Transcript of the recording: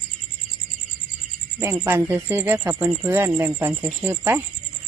แบ่งปันซื้อๆเด้อค่ะเพื่อนๆแบ่งปันซื้อๆไป